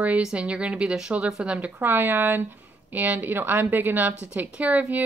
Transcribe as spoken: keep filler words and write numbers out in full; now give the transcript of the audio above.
And you're gonna be the shoulder for them to cry on. And, you know, I'm big enough to take care of you.